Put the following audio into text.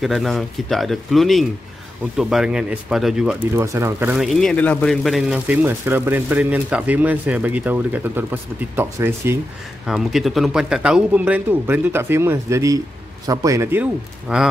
Kerana kita ada cloning untuk barangan Espada juga di luar sana. Kerana ini adalah brand-brand yang famous. Kalau brand-brand yang tak famous, saya bagi tahu dekat tuan-tuan puan seperti Tox Racing. Mungkin tuan-tuan puan tak tahu pun brand tu. Brand tu tak famous. Jadi siapa yang nak tiru?